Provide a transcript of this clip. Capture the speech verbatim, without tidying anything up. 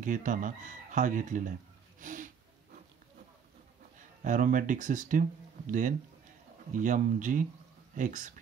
घेताना हा घेतलेला आहे aromatic system, then M G X.